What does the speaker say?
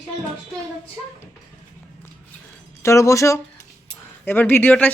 নষ্ট হয়ে যাচ্ছে। চলো বসো, এবার ভিডিওটা।